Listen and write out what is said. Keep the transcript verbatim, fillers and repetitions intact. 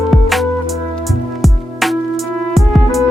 (no speech)